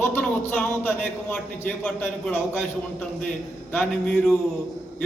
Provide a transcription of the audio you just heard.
నూతన ఉత్సాహంతో అనేక వాటిని చేపట్టడానికి కూడా అవకాశం ఉంటుంది. దాన్ని మీరు.